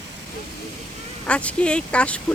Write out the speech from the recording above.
আজকে এই কাশফুল।